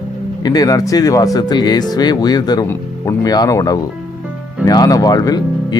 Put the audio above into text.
இன்றைய நற்செய்தி வாசகத்தில் இயேசுவே உயிர் தரும் உண்மையான உணவு, ஞான வாழ்வில்.